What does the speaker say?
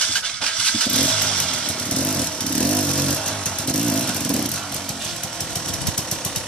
(no speech)